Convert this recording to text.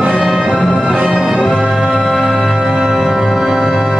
(no speech)